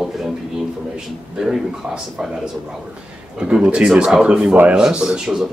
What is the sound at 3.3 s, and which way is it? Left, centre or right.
Speech, centre.